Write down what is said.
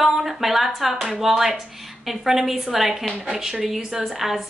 Phone, my laptop, my wallet in front of me so that I can make sure to use those as